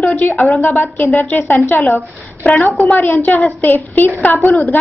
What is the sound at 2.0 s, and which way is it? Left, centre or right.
A woman's voice, left.